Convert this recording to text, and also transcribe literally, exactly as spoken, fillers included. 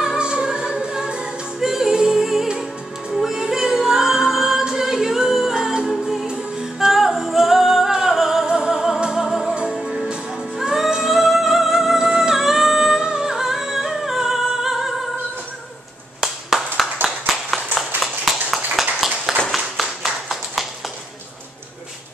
Be, we belong to you and me. Oh, oh, oh.